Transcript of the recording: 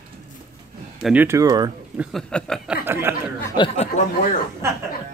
And you two are? From where?